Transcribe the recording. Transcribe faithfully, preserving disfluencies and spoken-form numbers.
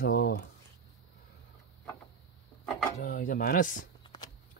자, 이제 마이너스.